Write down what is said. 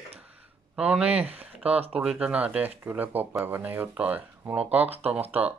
No niin, taas tuli tänään tehty lepopäivänä jotain. Mulla on kaksi tuommoista.